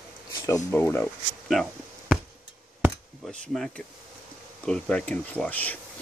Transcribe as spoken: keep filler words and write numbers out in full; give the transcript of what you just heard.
Still bowed out. Now, if I smack it, it goes back in flush.